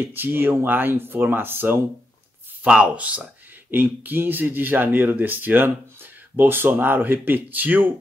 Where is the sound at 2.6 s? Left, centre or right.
Right.